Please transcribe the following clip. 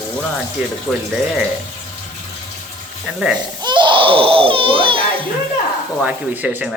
ഊണാറ്റി എടുക്കുമല്ലേ, അല്ലേ? ഓ ഓ ഓ. അപ്പോൾ ബാക്കി വിശേഷങ്ങൾ.